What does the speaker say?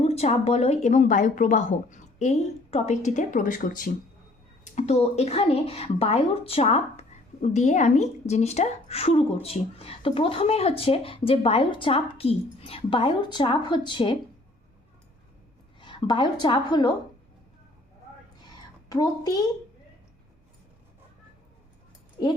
চাপ বলয় এবং বায়ু প্রবাহ এই টপিকটিতে প্রবেশ করছি। তো এখানে বায়ুর চাপ দিয়ে আমি জিনিসটা শুরু করছি। তো প্রথমে হচ্ছে যে বায়ুর চাপ কি? বায়ুর চাপ হলো প্রতি